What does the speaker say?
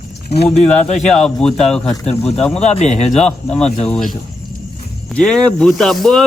હું બી વાતો છે, આ ભૂત આવે, ખતર ભૂત આવે. હું તો આ બેસે જો, તમારે જવું હોય તો. જે ભૂત આબો.